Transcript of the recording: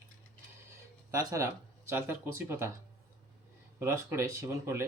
তাছাড়া চালতার কচি পাতা রস করে সেবন করলে।